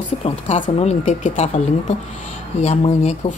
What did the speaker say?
E pronto, casa eu não limpei porque tava limpa. E amanhã que eu